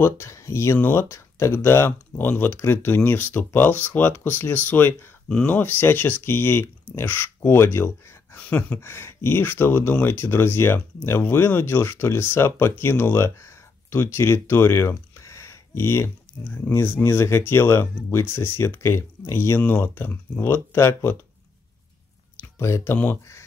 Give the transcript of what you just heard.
Вот енот тогда, он в открытую не вступал в схватку с лисой, но всячески ей шкодил. И что вы думаете, друзья? Вынудил, что лиса покинула ту территорию и не захотела быть соседкой енота. Вот так вот. Поэтому